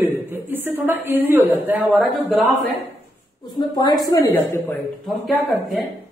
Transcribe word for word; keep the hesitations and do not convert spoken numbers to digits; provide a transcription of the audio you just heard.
देते हैं। इससे थोड़ा इजी हो जाता है हमारा जो ग्राफ है, उसमें पॉइंट्स में नहीं जाते पॉइंट। तो हम क्या करते हैं?